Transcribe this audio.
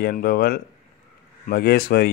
என்பவள் மகேஸ்வரி.